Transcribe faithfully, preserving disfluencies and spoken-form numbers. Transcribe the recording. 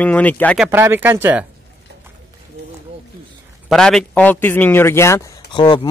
Ming o'n ikki. Aka, пробег qancha? Пробег olti yuz ming yurgan. Xo'p.